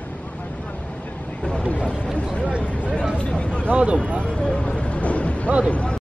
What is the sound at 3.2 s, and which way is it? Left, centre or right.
Speech, left.